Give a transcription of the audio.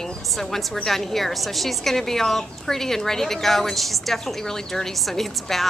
So once we're done here, so she's going to be all pretty and ready to go, and she's definitely really dirty, so needs a bath.